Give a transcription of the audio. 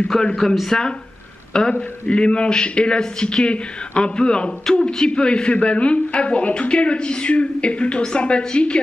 Col comme ça, hop, les manches élastiquées un peu, un tout petit peu effet ballon. À voir, en tout cas le tissu est plutôt sympathique.